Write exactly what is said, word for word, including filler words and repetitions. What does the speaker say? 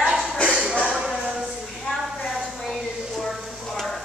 Congratulate all of those who have graduated or who are.